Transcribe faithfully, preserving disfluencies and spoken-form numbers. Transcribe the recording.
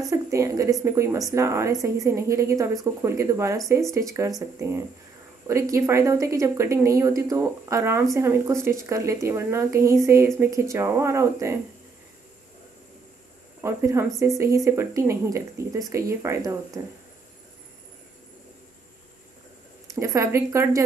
सकते हैं। अगर इसमें कोई मसला आ रहा है, सही से नहीं लगी, तो आप इसको खोल के दोबारा से स्टिच कर सकते हैं। और एक ये फ़ायदा होता है कि जब कटिंग नहीं होती तो आराम से हम इनको स्टिच कर लेते हैं, वरना कहीं से इसमें खिंचाव आ रहा होता है और फिर हमसे सही से पट्टी नहीं लगती, तो इसका ये फ़ायदा होता है। जब फैब्रिक कट जाता।